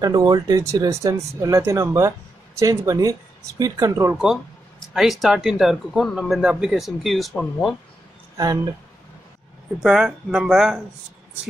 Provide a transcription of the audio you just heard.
And voltage, resistance எல்லாத்தையும் நம்ம change பண்ணி ஸ்பீட் கண்ட்ரோலுக்கும் ஹை ஸ்டார்டிங் டார்க்குக்கும் நம்ம இந்த அப்ளிகேஷனுக்கு யூஸ் பண்ணுவோம். அண்ட் இப்போ நம்ம